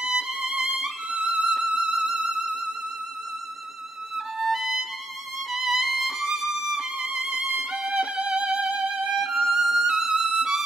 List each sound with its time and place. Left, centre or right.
0.0 s violin: centre
1.7 s music: centre
4.4 s violin: centre
8.2 s music: centre
8.6 s violin: centre
8.9 s violin: centre